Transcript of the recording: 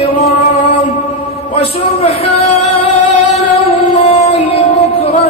وسبحان الله بكرة.